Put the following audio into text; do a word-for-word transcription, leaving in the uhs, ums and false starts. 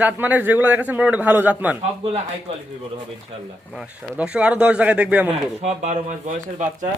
জাতমানের যেগুলো দেখাচ্ছেন মোটামুটি ভালো জাতমান। সবগুলো হাই কোয়ালিটির গরু হবে ইনশাআল্লাহ। মাশাআল্লাহ, দর্শক আরো দশ জায়গায় দেখবে এমন গরু। সব বারো মাস বয়সের বাচ্চা।